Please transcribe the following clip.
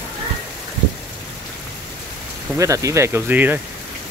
Không biết là tí về kiểu gì đây.